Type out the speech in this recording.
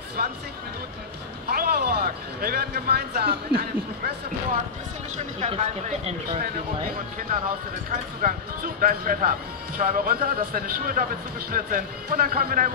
20 Minuten Powerwalk. Wir werden gemeinsam in einen Progressive Walk ein bisschen Geschwindigkeit reinbringen. Schnelle Rumliegen und Kindern, Haustiere keinen Zugang zu deinem Tread haben. Scheibe runter, dass deine Schuhe doppelt zugeschnürt sind und dann kommen wir in ein